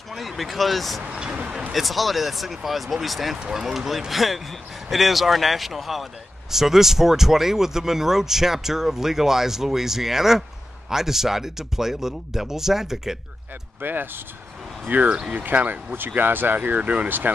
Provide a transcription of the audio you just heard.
Because it's a holiday that signifies what we stand for and what we believe in. It is our national holiday. So this 420 with the Monroe chapter of Legalize Louisiana, I decided to play a little devil's advocate. At best, you're kind of, what you guys out here are doing is kind